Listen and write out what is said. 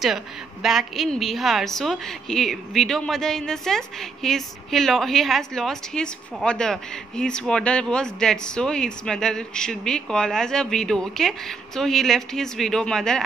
Back in Bihar. So he widow mother in the sense he has lost his father. His father was dead, so his mother should be called as a widow. Okay, so he left his widow mother.